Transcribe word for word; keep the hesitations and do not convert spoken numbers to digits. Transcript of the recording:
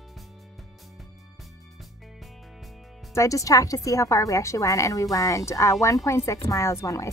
So I just tracked to see how far we actually went, and we went uh, one point six miles one way.